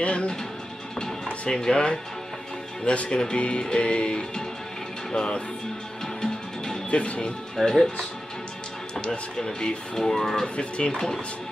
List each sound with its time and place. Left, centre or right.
0.0 s speech: left
1.4 s music: left
6.9 s music: left
7.7 s speech: centre
9.0 s speech: left
10.5 s music: left